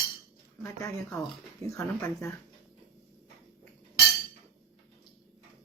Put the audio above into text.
มาจ้ากินข้าวกินข้าวนำกันจ้า